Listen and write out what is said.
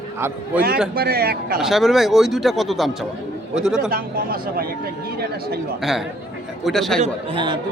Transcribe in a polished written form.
আর ওই দুটা? একবারে এক কালার। সাহেব ভাই, ওই দুইটা কত দাম চাওয়া? ওই দুটো তো দাম কম আছে ভাই, একটা গির একটা সাইওয়াল। হ্যাঁ, ওইটা সাইওয়াল। হ্যাঁ।